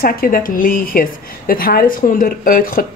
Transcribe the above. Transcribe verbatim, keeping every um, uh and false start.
Zakje dat leeg is. Het haar is gewoon eruit.